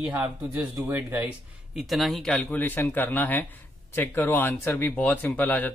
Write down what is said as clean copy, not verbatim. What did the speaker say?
We have to just do it guys, इतना ही calculation करना है। चेक करो, आंसर भी बहुत सिंपल आ जाता।